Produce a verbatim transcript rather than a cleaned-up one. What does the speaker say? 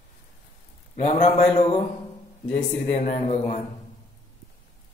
राम राम भाई लोगों, जय श्री देवनारायण भगवान।